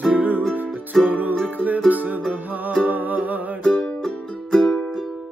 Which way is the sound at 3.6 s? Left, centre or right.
Centre.